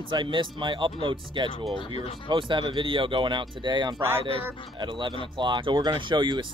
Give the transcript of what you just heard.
I missed my upload schedule. We were supposed to have a video going out today on Friday at 11 o'clock. So we're gonna show you a